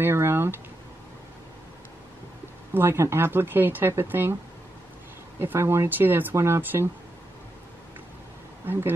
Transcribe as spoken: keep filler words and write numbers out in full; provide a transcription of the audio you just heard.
Around, like an applique type of thing. If I wanted to, that's one option. I'm gonna